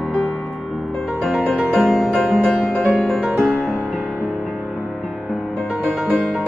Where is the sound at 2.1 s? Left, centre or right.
Centre.